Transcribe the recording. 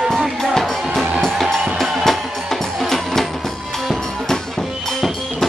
We know.